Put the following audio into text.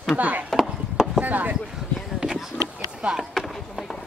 5. 5. It's 5.